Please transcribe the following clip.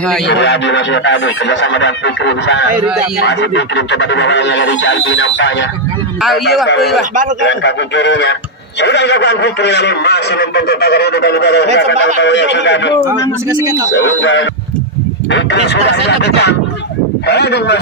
Suryadi masuk tadi kerjasama dengan Fikri di sana. Masih Fikri coba dibawa dari Jalbi nampaknya. Iya, dengan kaki kirinya. Sudah dilakukan Fikri namun masih membentuk pagar itu dari sehingga Fikri sudah dilakukan. Heading.